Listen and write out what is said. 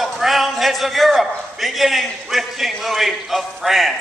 Crowned heads of Europe, beginning with King Louis of France.